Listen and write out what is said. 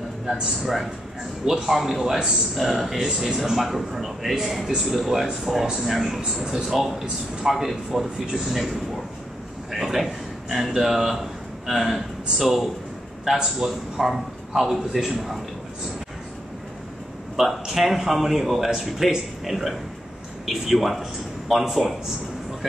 That's correct. And what HarmonyOS is a microkernel-based distributed OS for all scenarios. So it's targeted for the future connected world. Okay. And so that's how we position HarmonyOS. But can HarmonyOS replace Android if you want it on phones? Okay.